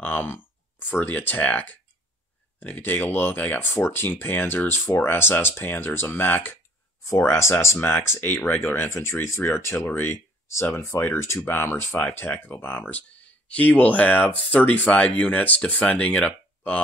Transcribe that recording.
for the attack. And if you take a look, I got 14 Panzers, 4 SS Panzers, a mech, 4 SS mechs, 8 regular infantry, 3 artillery, 7 fighters, 2 bombers, 5 tactical bombers. He will have 35 units defending at a